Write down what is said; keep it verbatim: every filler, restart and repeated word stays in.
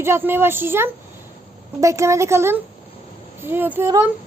Video atmaya başlayacağım. Beklemede kalın. Sizi öpüyorum.